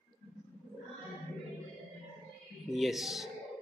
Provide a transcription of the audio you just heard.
Yes.